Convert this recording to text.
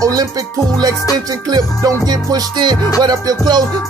Olympic pool extension clip. Don't get pushed in. Wet up your clothes.